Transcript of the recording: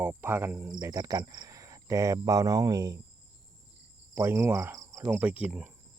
พากันได้ตัดกัน แต่บ่าวน้องนี่ ปล่อยงัวลงไปกิน